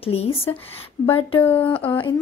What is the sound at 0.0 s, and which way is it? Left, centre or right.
A woman's voice, left.